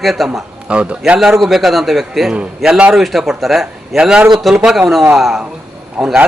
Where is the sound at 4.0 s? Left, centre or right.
Centre.